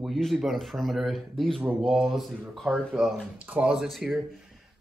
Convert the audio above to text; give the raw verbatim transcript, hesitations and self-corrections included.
Will usually be on a perimeter. These were walls, these were carpet, um, closets here.